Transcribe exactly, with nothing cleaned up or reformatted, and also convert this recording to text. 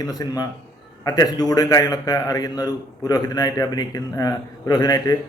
Cinema അത്യാവശ്യം ജൂഡും കാര്യങ്ങളൊക്കെ അറിയുന്ന ഒരു പുരോഹിതനായിട്ട് അഭിനയിക്കുന്ന, പുരോഹിതനായിട്ട്.